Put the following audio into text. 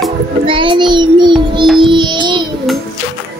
Bunny.